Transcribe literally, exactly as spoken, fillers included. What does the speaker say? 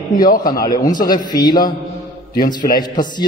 Wir auch an alle unsere Fehler, die uns vielleicht passiert.